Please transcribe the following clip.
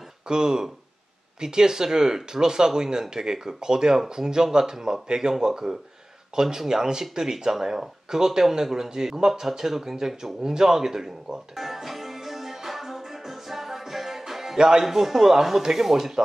그 BTS를 둘러싸고 있는 되게 그 거대한 궁전 같은 막 배경과 그 건축 양식들이 있잖아요. 그것 때문에 그런지 음악 자체도 굉장히 좀 웅장하게 들리는 것 같아요. 야, 이 부분 안무 되게 멋있다.